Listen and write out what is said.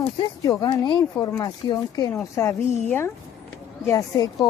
Entonces yo gané información que no sabía, ya sé cómo.